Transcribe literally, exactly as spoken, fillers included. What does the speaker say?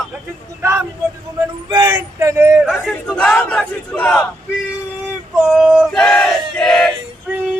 రక్షించుకుందాం university భూములను వెంటనే. రక్షించుకుందాం, రక్షించుకుందాం. We want justice.